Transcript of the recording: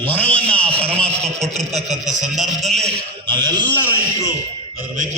ವರವನ್ನ ಆ ಪರಮಾತ್ಮ ಕೊಟ್ಟಿರ್ತಕ್ಕಂಥ ಸಂದರ್ಭದಲ್ಲಿ ನಾವೆಲ್ಲ ರೈತರು ಅದ್ರ ಬಗ್ಗೆ.